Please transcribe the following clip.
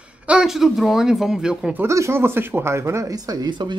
Antes do drone, vamos ver o controle. Tá deixando vocês com raiva, né? Isso aí, isso é o objetivo.